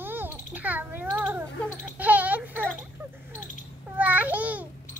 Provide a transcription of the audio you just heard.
W X Y.